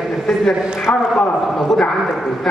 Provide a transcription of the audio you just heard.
تنفذ لك حركة موجودة عندك بالفعل.